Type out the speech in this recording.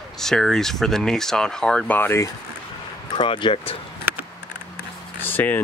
Series for the Nissan Hardbody Project Sin.